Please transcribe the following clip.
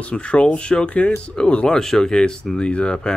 Some Troll Showcase. Oh, there's a lot of showcase in these packs.